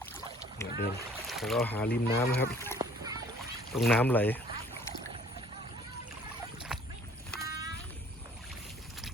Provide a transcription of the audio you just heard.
เนี่ยเดินแล้วก็หาริมน้ำนะครับ ตรงน้ำไหล